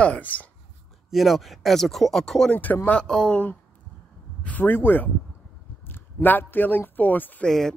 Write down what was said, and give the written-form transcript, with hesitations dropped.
You know, as according to my own free will, not feeling force-fed.